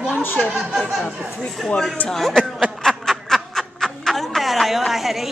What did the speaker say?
One Chevy pickup, a three-quarter ton. Other than that, I had